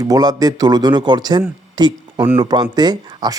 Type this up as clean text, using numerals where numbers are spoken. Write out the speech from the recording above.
বোলারদের তুলোধুনো করছেন, ঠিক অন্য প্রান্তে।